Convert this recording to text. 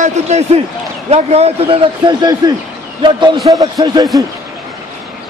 یک رایت ده، یک کسش دیسی، یک دانشگاه ده کسش دیسی.